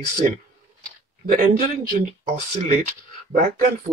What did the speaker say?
Sin. The entering jet oscillate back and forth.